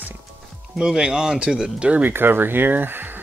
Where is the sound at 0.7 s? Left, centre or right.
Centre.